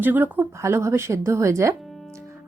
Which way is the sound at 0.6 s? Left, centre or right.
Right.